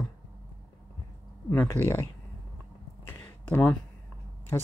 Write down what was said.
Nuclei، تمام.